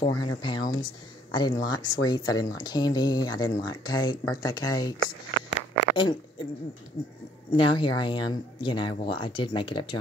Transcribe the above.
400 pounds. I didn't like sweets. I didn't like candy. I didn't like cake, birthday cakes. And now here I am, you know, well, I did make it up to